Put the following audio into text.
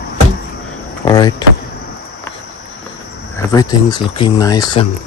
All right, everything's looking nice and